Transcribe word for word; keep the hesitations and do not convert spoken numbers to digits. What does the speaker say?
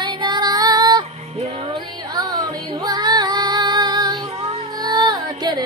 いだろう。 You're the only one. けれ。